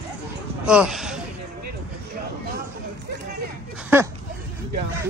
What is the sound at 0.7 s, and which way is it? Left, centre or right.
Speech, centre.